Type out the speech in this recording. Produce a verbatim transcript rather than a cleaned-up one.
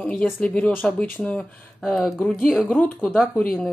Если берешь обычную э, груди, грудку, да, куриную,